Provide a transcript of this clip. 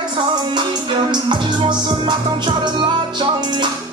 On me, yeah. I just want some mouth, don't try to latch on me.